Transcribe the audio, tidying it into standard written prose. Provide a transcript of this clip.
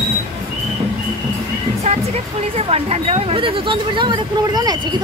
साँच्चीकै पुलिसै भन्ठान्छ। उता चन्दीपट्टि जाउँ, उता कुनोपट्टि जाउँ न। कि।